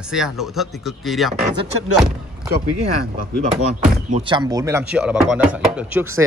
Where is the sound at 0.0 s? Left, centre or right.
Centre.